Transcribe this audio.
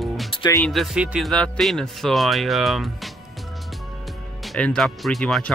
stay in the city in Athens, so I end up pretty much.